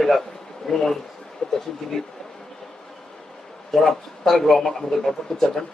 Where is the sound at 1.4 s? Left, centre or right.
Left.